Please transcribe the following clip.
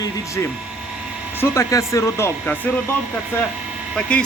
Віджим. Що таке сиродавка? Сиродавка — це такий